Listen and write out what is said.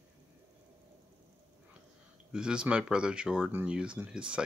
This is my brother Jordan using his